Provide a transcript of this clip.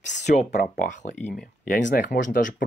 Все пропахло ими. Я не знаю, их можно даже